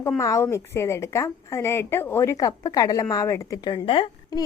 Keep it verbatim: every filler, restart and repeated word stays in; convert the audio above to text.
നമുക്ക് മാവ് മിക്സ് ചെയ്തെടുക്കാം. അതിനായിട്ട് ഒരു കപ്പ് കടലമാവ് എടുത്തിട്ടുണ്ട്. ഇനി